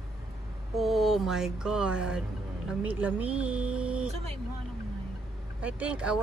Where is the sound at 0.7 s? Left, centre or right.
Centre.